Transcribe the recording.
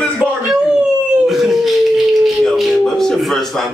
This barbecue. Yo, man, but it's your first time.